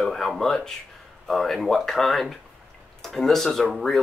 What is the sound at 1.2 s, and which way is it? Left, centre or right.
Speech, centre.